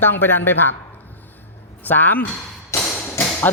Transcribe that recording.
ต้องไปดันไปผลัก 3